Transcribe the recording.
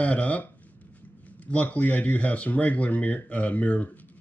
That up. Luckily, I do have some regular mirror.